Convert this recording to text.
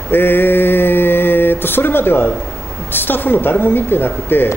それまではスタッフの誰も見てなくて。